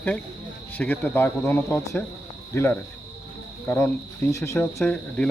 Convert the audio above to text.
সেক্ষেত্রে দায় প্রধানত হচ্ছে ডিলারের, কারণ দিন শেষে হচ্ছে ডিলার।